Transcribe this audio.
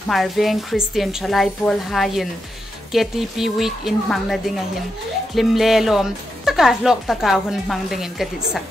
Hmarveng Christian Ṭhalai Pawl haiin KTP Week in hmangna dinga hin hlim le lawm taka hlawk taka hun hmang dingin ka ditsak.